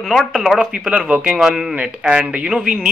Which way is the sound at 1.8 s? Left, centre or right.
Centre.